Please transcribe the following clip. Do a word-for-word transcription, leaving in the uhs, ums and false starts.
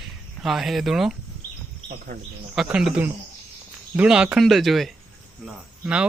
હા, હે ધૂણો. અખંડ. અખંડ ધૂણો. ધૂણો અખંડ જ હોય. ના. ના.